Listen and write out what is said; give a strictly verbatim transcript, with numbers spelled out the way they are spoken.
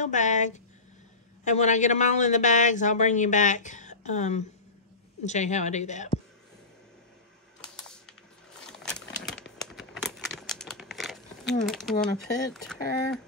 Bag. And when I get them all in the bags, I'll bring you back um, and show you how I do that. All right, we're gonna put her.